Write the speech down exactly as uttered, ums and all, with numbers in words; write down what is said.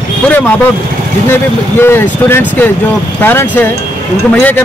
पूरे माँ बाप जितने भी ये स्टूडेंट्स के जो पेरेंट्स हैं उनको मैं ये कहना।